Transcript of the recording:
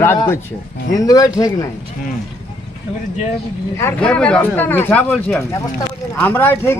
রাজ করছে। হিন্দুই ঠিক নাই, মিথ্যা বলছি আমি, আমরাই ঠিক।